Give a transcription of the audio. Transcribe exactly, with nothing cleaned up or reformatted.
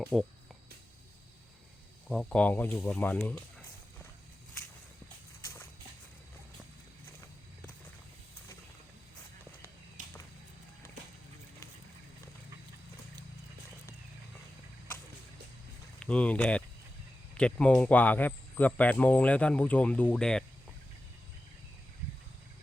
อก ก็กองก็อยู่ประมาณนี้ นี่แดด เจ็ดโมงกว่าครับ เกือบแปดโมงแล้วท่านผู้ชมดูแดด